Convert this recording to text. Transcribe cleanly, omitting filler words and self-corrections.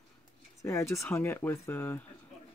So yeah, I just hung it with a